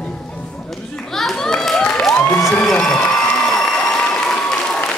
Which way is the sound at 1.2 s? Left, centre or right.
Centre.